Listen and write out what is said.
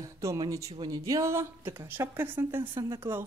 Дома ничего не делала. Такая шапка Санта-Клаус.